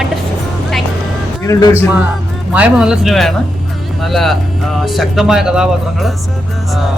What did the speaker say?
Wonderful. Thank you. എങ്ങനെയുണ്ട് ഒരു cinema? Mayamma നല്ല സിനിമയാണ്. നല്ല ശക്തമായ കഥാപാത്രങ്ങൾ.